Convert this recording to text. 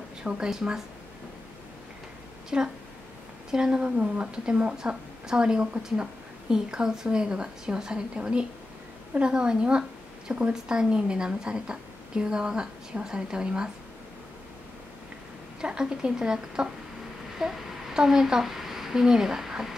紹介します。こちらの部分はとても触り心地のいいカウスウェードが使用されており、裏側には植物タンニンでなめされた牛革が使用されております。こちら開けていただくと、透明とビニールが貼って